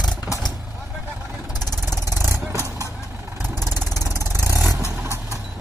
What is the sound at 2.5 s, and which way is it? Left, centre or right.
Vehicle, left.